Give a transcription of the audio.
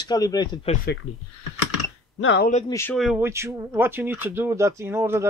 Calibrated perfectly. Now let me show you what you need to do that in order that.